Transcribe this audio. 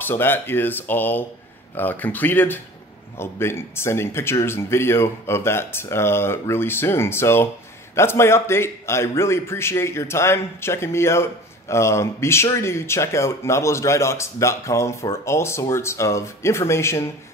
So that is all completed. I'll be sending pictures and video of that really soon. So that's my update. I really appreciate your time checking me out. Be sure to check out nautilusdrydocks.com for all sorts of information,